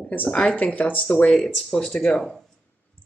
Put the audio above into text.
Because I think that's the way it's supposed to go.